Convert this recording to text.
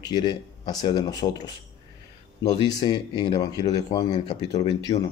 Quiere hacer de nosotros. Nos dice en el Evangelio de Juan, en el capítulo 21.